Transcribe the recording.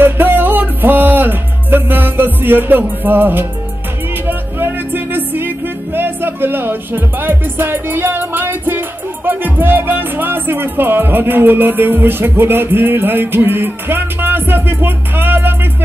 Your downfall, them not gonna see your downfall. He that dwelleth in the secret place of the Lord shall abide beside the Almighty. But the pagans want see we fall. And the whole of them wish I could have be like we. Grandmaster, we put all of me.